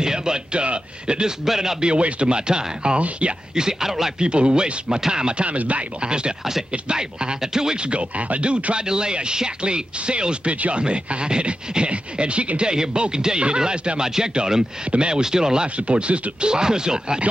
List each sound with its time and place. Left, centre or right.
0.0 s speech: centre
1.4 s speech: centre; by 3.3 s right
3.5 s speech: centre
4.2 s speech: right
5.4 s speech: right
6.0 s speech: right
7.8 s speech: right
8.7 s speech: centre